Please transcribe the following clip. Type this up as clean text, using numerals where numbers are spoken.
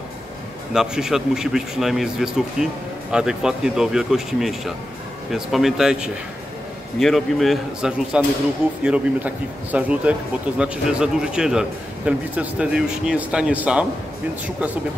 Na przysiad musi być przynajmniej z dwie stówki, adekwatnie do wielkości mięśnia. Więc pamiętajcie, nie robimy zarzucanych ruchów, nie robimy takich zarzutek, bo to znaczy, że jest za duży ciężar. Ten biceps wtedy już nie jest w stanie sam, więc szuka sobie.